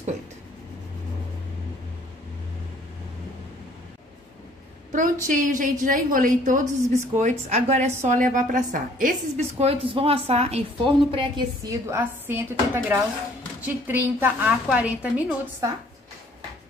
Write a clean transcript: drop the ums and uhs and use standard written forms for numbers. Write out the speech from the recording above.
Biscoito. Prontinho, gente, já enrolei todos os biscoitos, agora é só levar pra assar. Esses biscoitos vão assar em forno pré-aquecido a 180 graus, de 30 a 40 minutos, tá?